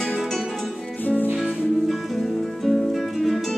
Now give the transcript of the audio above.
(no speech)